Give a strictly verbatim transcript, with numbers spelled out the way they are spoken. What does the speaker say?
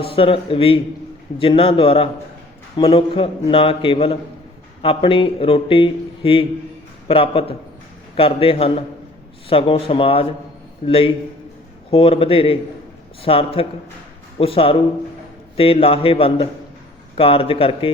ਅਵਸਰ ਵੀ, ਜਿਨ੍ਹਾਂ ਦੁਆਰਾ ਮਨੁੱਖ ਨਾ ਕੇਵਲ ਆਪਣੀ ਰੋਟੀ ਹੀ ਪ੍ਰਾਪਤ ਕਰਦੇ ਹਨ, ਸਗੋਂ ਸਮਾਜ ਲਈ ਹੋਰ ਵਧੇਰੇ ਸਾਰਥਕ, ਉਸਾਰੂ ਅਤੇ ਲਾਹੇਵੰਦ ਕਾਰਜ ਕਰਕੇ।